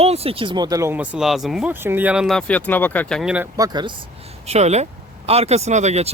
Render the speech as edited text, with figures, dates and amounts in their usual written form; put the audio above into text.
18 model olması lazım bu. Şimdi yanından fiyatına bakarken yine bakarız. Şöyle arkasına da geçelim.